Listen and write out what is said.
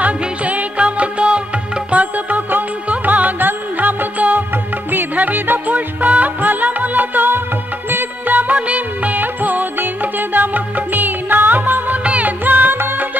అభిషేకముతో పసుపు కుంకుమ గంధముతో విధ విధ పుష్ప ఫలములతో నిత్యము నిన్నే పూజించెదము. నీ నామమునే ధ్యానించెదము.